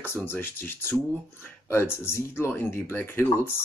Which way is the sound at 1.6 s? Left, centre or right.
Left.